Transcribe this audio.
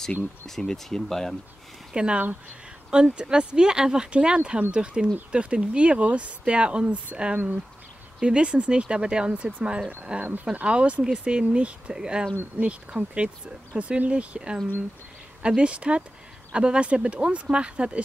Deswegen sind wir jetzt hier in Bayern. Genau. Und was wir einfach gelernt haben durch den Virus, der uns, wir wissen es nicht, aber der uns jetzt mal von außen gesehen nicht konkret persönlich erwischt hat, aber was er mit uns gemacht hat, ist,